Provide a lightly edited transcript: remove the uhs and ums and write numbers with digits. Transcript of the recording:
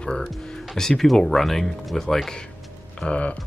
I see people running with like